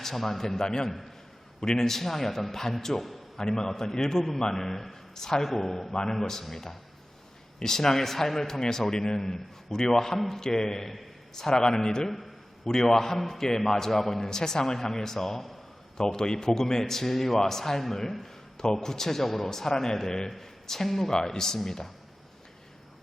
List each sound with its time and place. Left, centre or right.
0.0 s a man's voice: centre
3.3 s a man's voice: centre
5.9 s a man's voice: left
12.0 s a man's voice: centre
16.0 s a man's voice: left
18.6 s a man's voice: left
19.5 s a man's voice: centre
21.2 s a man's voice: centre